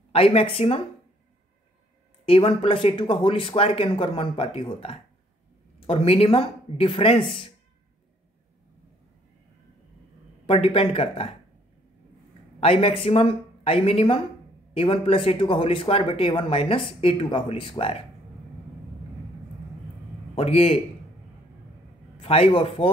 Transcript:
I maximum A1 plus A2 का whole square के अनुक्रमानुपाती होता है और मिनिमम डिफरेंस पर डिपेंड करता है। I maximum I minimum A1 plus A2 का होल स्क्वायर बटे A1 minus A2 का होल स्क्वायर। और ये 5 और 4।